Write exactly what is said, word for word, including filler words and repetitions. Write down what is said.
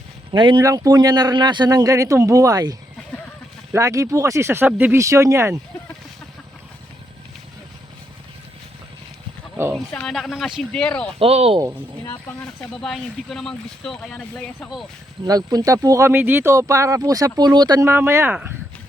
Ngayon lang po niya naranasan ng ganitong buhay. Lagi po kasi sa subdivision yan. Oo. Ako isang anak ng asyendero. Oo. Pinapanganak sa babaeng hindi ko naman gusto kaya naglayas ako. Nagpunta po kami dito para po sa pulutan mamaya.